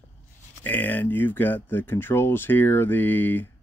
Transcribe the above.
And you've got the controls here, the